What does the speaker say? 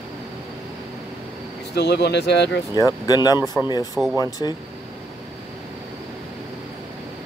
You still live on this address? Yep. Good number for me is 412.